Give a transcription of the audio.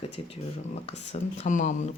Dikkat ediyorum makasın tamamını.